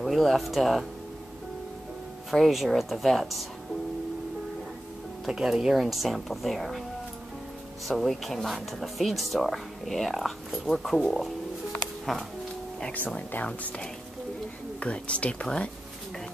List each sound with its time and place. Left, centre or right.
0.0 s speech: centre
2.3 s speech: centre
5.2 s speech: centre
7.9 s speech: centre
13.5 s speech: centre